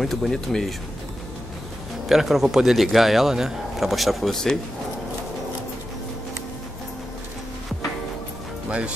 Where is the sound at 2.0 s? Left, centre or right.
Centre.